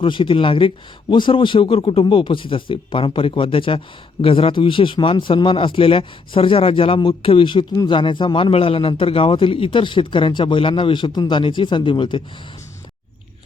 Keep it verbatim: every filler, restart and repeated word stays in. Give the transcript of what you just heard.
पंचक्रोशीतील नागरिक व सर्व शेवकर कुटुंब उपस्थित असते. पारंपरिक वाद्याच्या गजरात विशेष मान सन्मान असलेल्या सर्जा राजाला मुख्य वेशीतून जाण्याचा मान मिळाल्यानंतर गावातील इतर शेतकऱ्यांच्या बैलांना वेशीतून जाण्याची संधी मिळते.